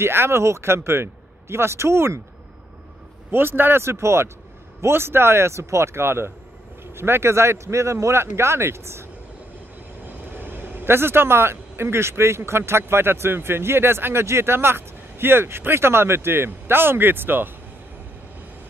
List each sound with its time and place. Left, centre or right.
0.0 s speech: right
3.3 s a man's voice: right
3.8 s speech: right
10.3 s a man's voice: right